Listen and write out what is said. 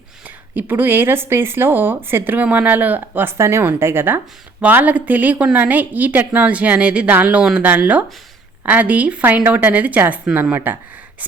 ఇప్పుడు ఏరోస్పేస్లో శత్రు విమానాలు వస్తూనే ఉంటాయి కదా, వాళ్ళకి తెలియకుండానే ఈ టెక్నాలజీ అనేది దానిలో ఉన్న దానిలో అది ఫైండ్ అవుట్ అనేది చేస్తుంది అనమాట.